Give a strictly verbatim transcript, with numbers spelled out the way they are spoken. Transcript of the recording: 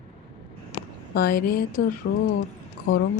বাইরে এত রোদ, গরম।